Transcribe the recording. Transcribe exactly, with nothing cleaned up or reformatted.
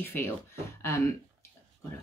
Feel. Um, got a